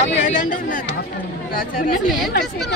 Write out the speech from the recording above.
ఏం చేస్తున్నారు?